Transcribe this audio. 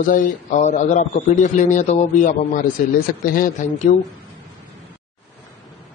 जाए। और अगर आपको PDF लेनी है तो वो भी आप हमारे से ले सकते हैं। Thank you.